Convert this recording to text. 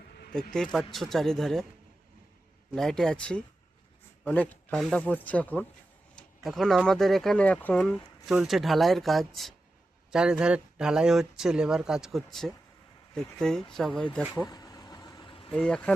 দেখতেই পাচ্ছ চারিধারে নাইটে আছি, অনেক ঠান্ডা পড়ছে এখন। এখন আমাদের এখানে এখন চলছে ঢালাইয়ের কাজ, চারিধারে ঢালাই হচ্ছে, লেবার কাজ করছে, দেখতেই সবাই দেখো। এই এখন।